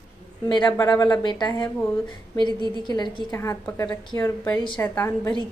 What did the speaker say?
मेरा बड़ा वाला बेटा है, वो मेरी दीदी की लड़की का हाथ पकड़ रखी है और बड़ी शैतान, बड़ी।